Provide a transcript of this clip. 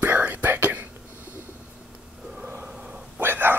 Berry picking with.